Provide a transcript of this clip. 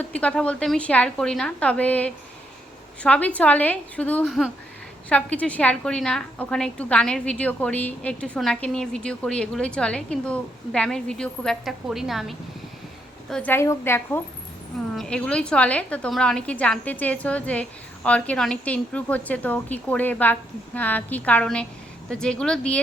সত্যি কথা বলতে আমি শেয়ার করি না, তবে সবই চলে, শুধু সব কিছু শেয়ার করি না। ওখানে একটু গানের ভিডিও করি, একটু সোনাকে নিয়ে ভিডিও করি, এগুলোই চলে, কিন্তু ব্যায়ামের ভিডিও খুব একটা করি না আমি। তো যাই হোক, দেখো এগুলোই চলে। তো তোমরা অনেকেই জানতে চেয়েছো যে অর্কের অনেকটা ইমপ্রুভ হচ্ছে, তো কি করে বা কী কারণে, তো যেগুলো দিয়ে।